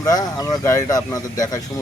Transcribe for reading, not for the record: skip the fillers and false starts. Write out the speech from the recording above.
আমরা গাড়িটা আপনাদের দেখাই।